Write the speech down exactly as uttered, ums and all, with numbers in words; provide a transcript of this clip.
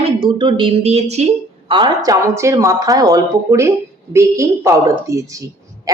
আমি দুটো ডিম দিয়েছি আর চামচের মাথায় অল্প করে বেকিং পাউডার দিয়েছি।